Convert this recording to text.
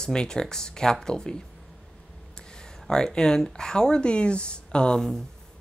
Matrix, capital V. All right, and how are these